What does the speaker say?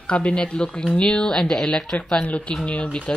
Cabinet looking new and the electric fan looking new because